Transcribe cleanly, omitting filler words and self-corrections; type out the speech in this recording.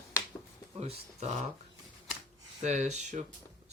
Ось так. Теж щоб.